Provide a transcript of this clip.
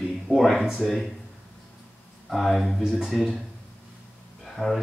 Or I can say, I visited Paris.